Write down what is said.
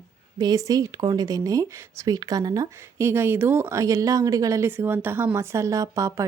ಬೇಯಿಸಿ ಇಟ್ಕೊಂಡಿದ್ದೀನಿ ಸ್ವೀಟ್ ಕಾರ್ನನ್ನು. ಈಗ ಇದು ಎಲ್ಲ ಅಂಗಡಿಗಳಲ್ಲಿ ಸಿಗುವಂತಹ ಮಸಾಲ ಪಾಪಡ್.